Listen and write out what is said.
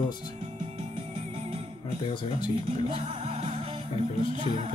MP2 ¿no? Sí, MP2. MP2, sí,